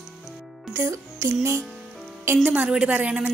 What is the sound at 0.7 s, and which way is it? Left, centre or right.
Music, right.